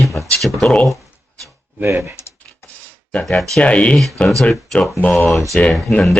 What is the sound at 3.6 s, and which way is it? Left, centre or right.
Speech, left.